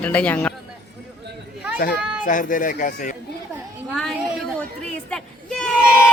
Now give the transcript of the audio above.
ഞങ്ങൾ. സഹൃദയയിലേക്ക്. 1 2 3 start.